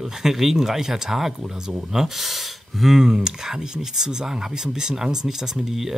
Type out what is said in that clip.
Regenreicher Tag oder so, ne? Kann ich nichts zu sagen. Habe ich so ein bisschen Angst, nicht, dass mir die